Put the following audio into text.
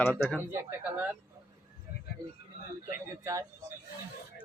Colour দেখেন। এই যে একটা কালার, এই ক্রিমের ভিতরে অনেকে চায়।